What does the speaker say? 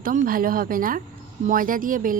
একদম ভালো হবে না। ময়দা দিয়ে বেললে।